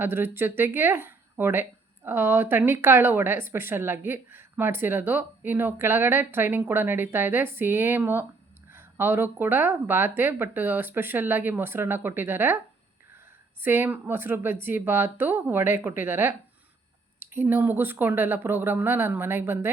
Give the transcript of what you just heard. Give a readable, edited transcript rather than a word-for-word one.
ಅದ್ರ ಜೊತೆಗೆ ವಡೆ, ತಣ್ಣಿಕಾಳು ವಡೆ ಸ್ಪೆಷಲ್ಲಾಗಿ ಮಾಡಿಸಿರೋದು. ಇನ್ನು ಕೆಳಗಡೆ ಟ್ರೈನಿಂಗ್ ಕೂಡ ನಡೀತಾ ಇದೆ. ಸೇಮು ಅವರು ಕೂಡ ಬಾತೆ, ಬಟ್ ಸ್ಪೆಷಲ್ಲಾಗಿ ಮೊಸರನ್ನ ಕೊಟ್ಟಿದ್ದಾರೆ. ಸೇಮ್ ಮೊಸರು ಬಜ್ಜಿ, ಬಾತು, ವಡೆ ಕೊಟ್ಟಿದ್ದಾರೆ. ಇನ್ನು ಮುಗಿಸ್ಕೊಂಡೆಲ್ಲ ಪ್ರೋಗ್ರಾಮ್ನ ನಾನು ಮನೆಗೆ ಬಂದೆ.